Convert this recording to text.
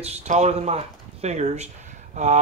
It's taller than my fingers.